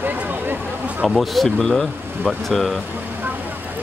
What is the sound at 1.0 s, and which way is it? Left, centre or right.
Speech, centre.